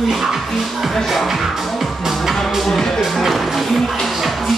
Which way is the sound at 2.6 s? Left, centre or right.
Centre.